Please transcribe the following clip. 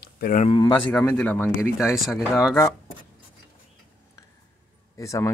Pero básicamente la manguerita esa que estaba acá, esa